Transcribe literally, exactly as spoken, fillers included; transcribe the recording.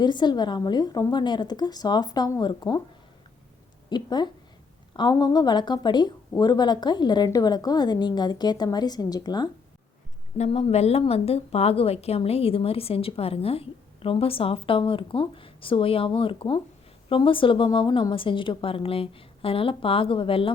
விரிசல் வராமலையும் ரொம்ப நேரத்துக்கு சாஃப்டாகவும் இருக்கும். இப்போ அவங்கவுங்க வழக்கப்படி ஒரு விளக்கோ இல்லை ரெண்டு விளக்கோ அது நீங்கள் அதுக்கேற்ற மாதிரி செஞ்சுக்கலாம். நம்ம வெல்லம் வந்து பாகு வைக்காமலே இது மாதிரி செஞ்சு பாருங்கள். ரொம்ப சாஃப்டாகவும் இருக்கும், சுவையாகவும் இருக்கும், ரொம்ப சுலபமாகவும் நம்ம செஞ்சுட்டு பாருங்களேன். அதனால் பாகு வெல்லம்.